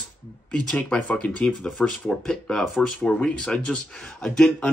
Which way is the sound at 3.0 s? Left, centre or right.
Left.